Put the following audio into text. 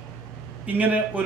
ഇങ്ങനെ ഒരു